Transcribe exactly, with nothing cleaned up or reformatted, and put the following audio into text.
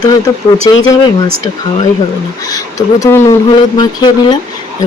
হয়তো পচেই যাবে, মাছটা খাওয়াই হবে না। তো প্রথমে নুন হলুদ মাখিয়ে নিলাম।